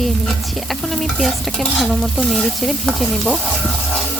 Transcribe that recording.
দিয়ে নিয়েছি। এখন আমি পেঁয়াজটাকে ভালো মতো নেড়ে চেড়ে ভেজে নেব।